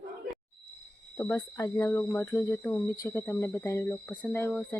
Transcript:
તો બસ આજના વ્લોગમાં એટલું જ હતું. ઉમ્મીદ છે કે તમને બધાને વ્લોગ પસંદ આવ્યો હશે.